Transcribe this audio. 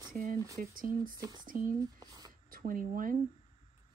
10, 15, 16, 21.